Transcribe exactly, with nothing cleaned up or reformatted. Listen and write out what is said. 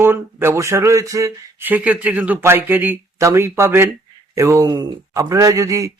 ব্যবসা রয়েছে, সেক্ষেত্রে কিন্তু পাইকারি দামেই পাবেন। এবং আপনারা যদি